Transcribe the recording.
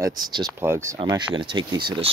That's just plugs. I'm actually going to take these to the